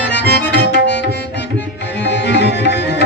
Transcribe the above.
(no speech)